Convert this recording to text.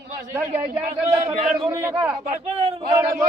जर घ्यायचे असेल तर 70 करू नका.